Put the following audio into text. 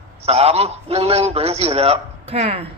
311ไปจังซี่แหล้ว ค่ะ